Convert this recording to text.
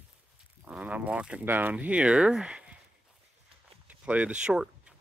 And I'm walking down here to play the short